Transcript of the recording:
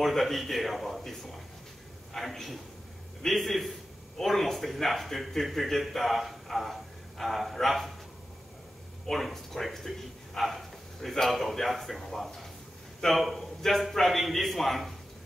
All the detail about this one. I mean, this is almost enough to get a rough, almost correct result of the axiom of abundance. So just plugging this one.